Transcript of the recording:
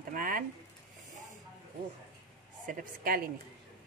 Teman, sedap sekali nih.